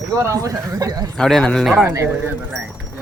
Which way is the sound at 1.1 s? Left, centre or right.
Centre.